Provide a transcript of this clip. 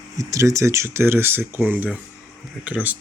І 34 секунди. Якраз.